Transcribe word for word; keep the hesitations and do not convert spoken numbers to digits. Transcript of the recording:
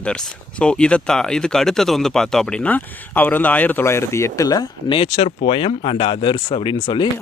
Others. So இதை தா இதுக்கு அடுத்தது வந்து பார்த்தோம் அப்படின்னா அவர் வந்து ஆயிரத்தி தொள்ளாயிரத்தி எட்டில் nature poem and others அப்படின்னு சொல்லி.